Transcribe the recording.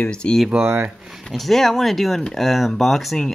It's Ebar, and today I want to do an unboxing